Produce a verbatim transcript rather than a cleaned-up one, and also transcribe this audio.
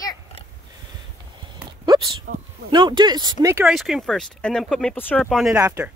Whoops. Oh, wait. No, do it. Make your ice cream first and then put maple syrup on it after.